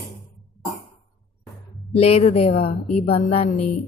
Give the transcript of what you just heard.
లేదు దేవా, ఈ బంధాన్ని.